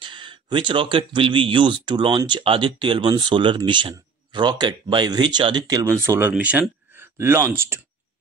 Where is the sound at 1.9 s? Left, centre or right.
Right.